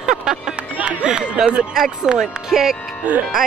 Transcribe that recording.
That was an excellent kick. I